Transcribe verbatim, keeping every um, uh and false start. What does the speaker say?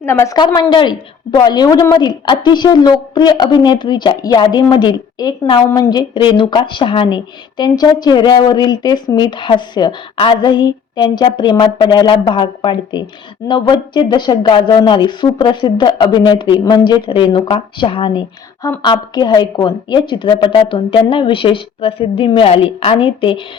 नमस्कार मंडळी, बॉलिवूडमधील अतिशय लोकप्रिय अभिनेत्रीच्या यादीमधील एक नाव म्हणजे रेणुका शहाणे. त्यांच्या चेहऱ्यावरील ते स्मित हास्य आजही त्यांच्या प्रेमात पडायला भाग पाडते. नव्वदचे दशक गाजवणारी सुप्रसिद्ध अभिनेत्री म्हणजेच रेणुका शहाणे. हम आपके है कौन या चित्रपटातून त्यांना विशेष प्रसिद्धी मिळाली आणि ते.